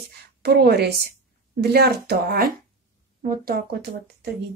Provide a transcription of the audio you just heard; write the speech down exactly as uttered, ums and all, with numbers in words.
Прорезь для рта. Вот так вот, вот это видно.